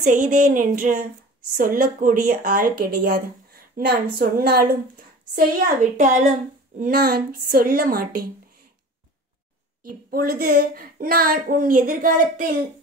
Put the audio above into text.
செய்தேன் என்று சொல்லக்கூடிய ஆள் கிடையாது. நான் சொன்னாலும் செய்யாவிட்டாலும் நான் சொல்ல மாட்டேன். இப்பொழுது நான் உன் எதிர்காலத்தில்.